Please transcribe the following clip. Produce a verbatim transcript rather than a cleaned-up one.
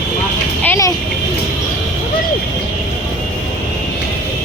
এনে।